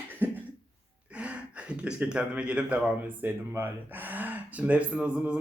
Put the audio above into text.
Keşke kendime gelip devam etseydim bari. Şimdi hepsini uzun uzun.